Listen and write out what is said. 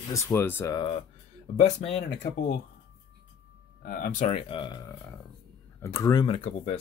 This was a best man and a couple, a groom and a couple best.